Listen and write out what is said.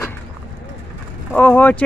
ओहो।